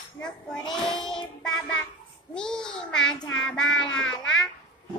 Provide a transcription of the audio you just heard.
नको रे बाबा, मी माझ्या बाळाला.